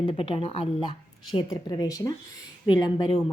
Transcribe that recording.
ബന്ധപ്പെട്ടാണോ? അല്ല, ക്ഷേത്രപ്രവേശന വിളംബരവുമായി.